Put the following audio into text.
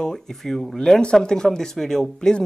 If you learned something from this video, please